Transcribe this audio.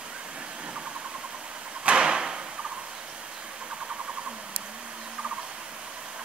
(no speech)